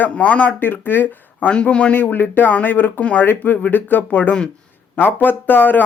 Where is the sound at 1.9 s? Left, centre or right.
Left.